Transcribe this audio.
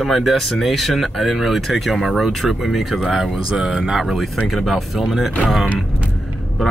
My destination. I didn't really take you on my road trip with me because I was not really thinking about filming it. But